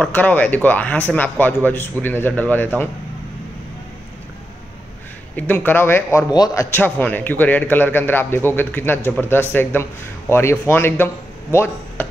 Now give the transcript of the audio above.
और कर्व है। देखो यहाँ से मैं आपको आजू बाजू से पूरी नज़र डलवा देता हूँ, एकदम कर्व है और बहुत अच्छा फ़ोन है, क्योंकि रेड कलर के अंदर आप देखोगे तो कितना ज़बरदस्त है एकदम। और ये फ़ोन एकदम बहुत।